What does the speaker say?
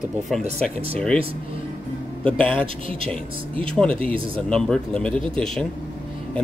From the second series, the badge keychains. Each one of these is a numbered limited edition, and